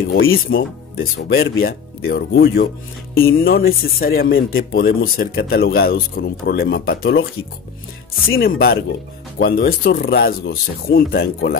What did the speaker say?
Egoísmo, de soberbia, de orgullo, y no necesariamente podemos ser catalogados con un problema patológico. Sin embargo, cuando estos rasgos se juntan con la